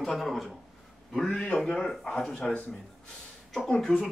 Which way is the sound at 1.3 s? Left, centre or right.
Centre.